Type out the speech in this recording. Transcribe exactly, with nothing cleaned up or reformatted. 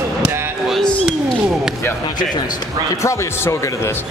That was... Ooh. Yeah. Okay. Two turns. He probably is so good at this.